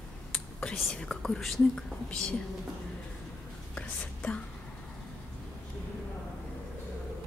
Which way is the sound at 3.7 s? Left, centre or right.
Centre.